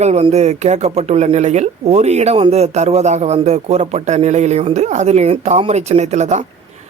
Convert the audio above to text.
வந்து கேட்கப்பட்டுள்ள நிலையில் ஒரு இடம் வந்து தருவதாக வந்து கூறப்பட்ட நிலையிலையும் வந்து அதுலேயும் தாமரை சின்னத்தில் தான்.